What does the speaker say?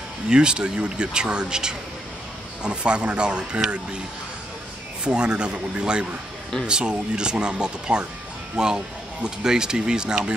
Used to, you would get charged on a $500 repair, it'd be 400 of it would be labor. So you just went out and bought the part. Well, with today's TVs now being